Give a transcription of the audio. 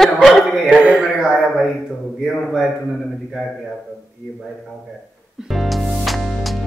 आवाज़ लगाई, हैदर, मैंने कहा आया भाई, तो गया हूँ बाहर, तो उन्होंने मुझे कहा कि आप ये बाहर आपका।